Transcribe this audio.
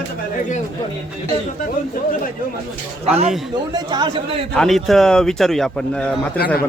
आणि इथं विचारूया आपण म्हात्रे साहेबांना.